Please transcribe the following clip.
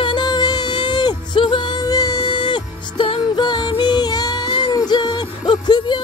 Away, so far away, stand by me angel. 臆病。